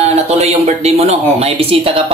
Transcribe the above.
Natuloy yung birthday mo, no? Oh. May bisita ka pa.